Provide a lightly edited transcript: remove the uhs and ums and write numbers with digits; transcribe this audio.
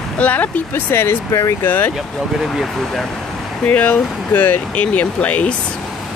A lot of people said it's very good. Yep, real good Indian food there. Real good Indian place.